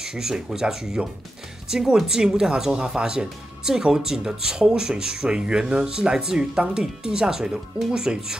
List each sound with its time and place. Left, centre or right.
0.0 s speech: centre